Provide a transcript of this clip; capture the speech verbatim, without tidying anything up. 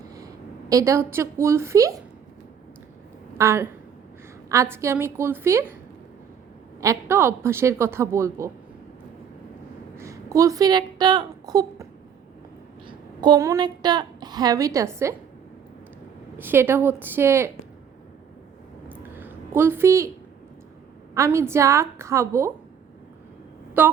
এটা হচ্ছে কুলফি। আর আজকে আমি কুলফির একটা অভ্যাসের কথা বলবো। কুলফির একটা খুব কমন একটা হ্যাবিট আছে, সেটা হচ্ছে কুলফি আমি যা খাবো।